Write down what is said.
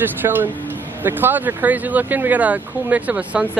Just chilling. The clouds are crazy looking. We got a cool mix of a sunset.